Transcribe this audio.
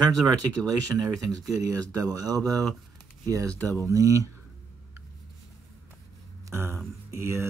In terms of articulation, everything's good. He has double elbow. He has double knee. He